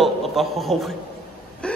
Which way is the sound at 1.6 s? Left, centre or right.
Centre.